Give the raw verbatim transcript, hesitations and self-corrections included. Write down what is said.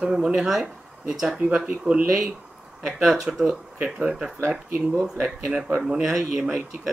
মনে হয় যে চাকরি বাকরি করলেই একটা ছোটো খাটো একটা ফ্ল্যাট কিনবো, ফ্ল্যাট কেনার পর মনে হয় ইএমআই ঠিক।